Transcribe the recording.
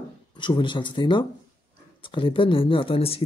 نشوف هنا شحال تعطينا تقريبا. هنا عطانا.